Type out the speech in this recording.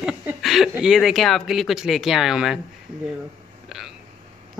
ये देखें, आपके लिए कुछ लेके आया हूँ मैं। दे दो।